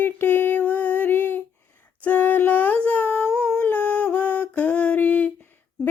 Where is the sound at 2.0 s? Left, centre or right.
Left.